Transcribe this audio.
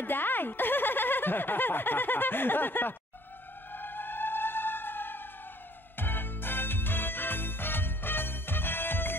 די!